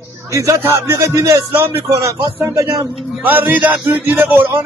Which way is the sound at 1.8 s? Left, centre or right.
Right.